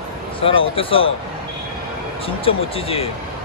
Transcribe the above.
사라, 어땠어? 진짜 멋지지?